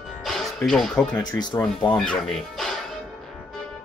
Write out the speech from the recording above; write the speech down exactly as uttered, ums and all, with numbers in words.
This big old coconut tree's throwing bombs at me.